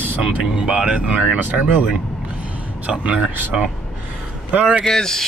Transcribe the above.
Something bought it and they're gonna start building something there. So, all right, guys,